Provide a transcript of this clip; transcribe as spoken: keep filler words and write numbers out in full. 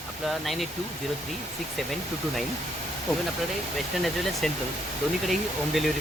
आपलं nine eight two zero three six seven two two nine. Even आपल्याकडे western as well as central दोन्हीकडेही home delivery.